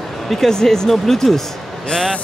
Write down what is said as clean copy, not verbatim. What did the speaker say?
Because there's no Bluetooth. Yeah.